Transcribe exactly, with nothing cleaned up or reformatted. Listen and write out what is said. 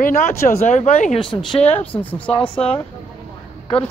Free nachos, everybody. Here's some chips and some salsa. Go to